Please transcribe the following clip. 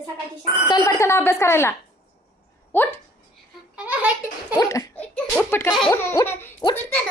चल पटकन अभ्यास करायला. उठ उठ उठ पटकन, उठ उठ उठ.